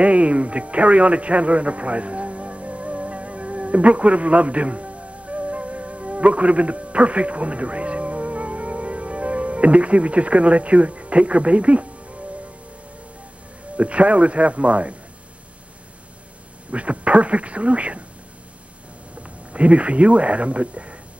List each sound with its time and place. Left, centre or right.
0.0 s music: right
13.7 s speech: right
16.7 s speech: right
19.5 s speech: right